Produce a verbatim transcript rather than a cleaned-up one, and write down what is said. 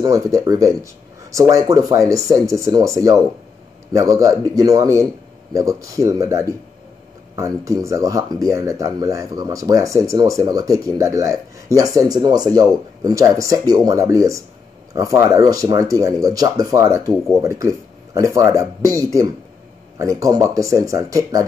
Know if you take revenge. So why could you find the senses to know say, yo, me I go, go, you know what I mean? Me I go kill my daddy. And things are gonna happen behind that and my life I go mash. But he sense to know say I go take him daddy life. He has sense to know say, yo, him try to set the woman ablaze. And father rush him and thing and he go drop the father took over the cliff. And the father beat him. And he come back to sense and take that.